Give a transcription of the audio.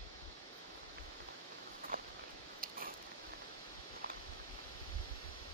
(no speech)